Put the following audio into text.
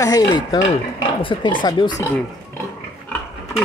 Em leitão, você tem que saber o seguinte.